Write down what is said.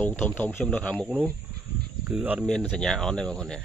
ធំធំខ្ញុំនៅខាងមុខនោះគឺអត់មានសញ្ញាអនទេបងប្អូន។